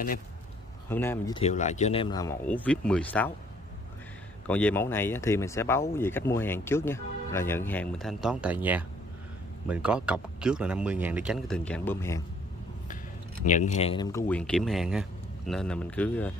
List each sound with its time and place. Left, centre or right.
0.8 s speech: centre
4.5 s speech: centre
13.5 s speech: left; by 16.3 s centre